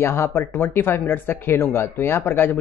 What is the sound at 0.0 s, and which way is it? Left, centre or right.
Speech, left.